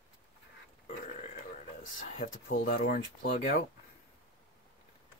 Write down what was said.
Wherever it is. You have to pull that orange plug out.